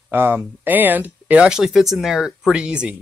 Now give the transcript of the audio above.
And it actually fits in there pretty easy.